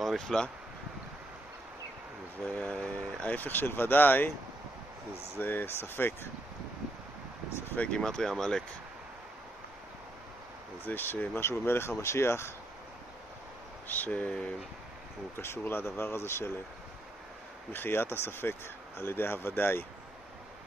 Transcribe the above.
נפלא. וההפך של ודאי זה ספק. ספק גימטריה עמלק. אז יש משהו במלך המשיח שהוא קשור לדבר הזה של מחיית הספק על ידי הוודאי.